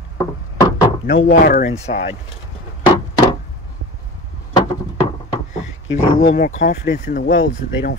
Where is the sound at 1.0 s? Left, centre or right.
Left.